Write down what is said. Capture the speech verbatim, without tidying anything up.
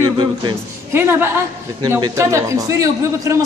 Pubic ramus. هنا بقى لو الاتنين بيتقابلوا مع بعض. كتب inferior pubic ramus.